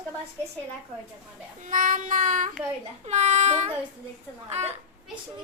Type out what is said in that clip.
Başka şeyler koyacağım oraya. Nana. Böyle. Bunu da Özdirek'ten aldım. Ve şimdi